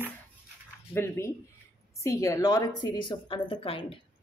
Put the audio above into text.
Will be, see here, Laurent series of another kind.